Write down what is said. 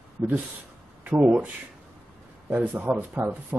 With this torch, that is the hottest part of the flame.